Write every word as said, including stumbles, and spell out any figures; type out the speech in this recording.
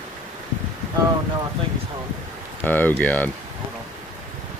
Oh no, I think he's hung. Oh God. Hold on.